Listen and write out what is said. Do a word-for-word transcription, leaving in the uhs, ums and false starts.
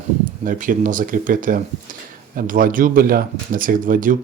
Необхідно закріпити два дюбеля. На цих два.